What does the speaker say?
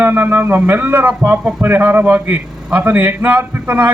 ನಮ್ಮೆಲ್ಲರ ಪಾಪ ಪರಿಹಾರವಾಗಿ ಆತನ ಯಜ್ಞಾರ್ಪಿತನಾಗಿ.